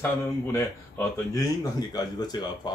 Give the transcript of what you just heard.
찬원 군의 어떤 연인 관계까지도 제가.